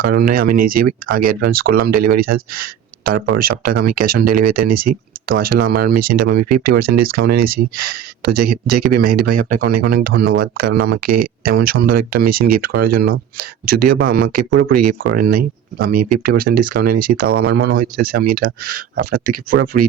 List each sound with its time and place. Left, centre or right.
0.0 s speech: right